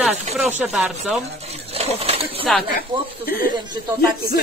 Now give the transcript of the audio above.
Tak, proszę bardzo. Tak. Chłopców nie wiem, czy to takie.